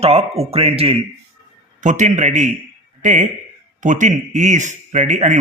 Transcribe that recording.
Stop Ukraine deal, Putin ready అంటే Putin is ready అని.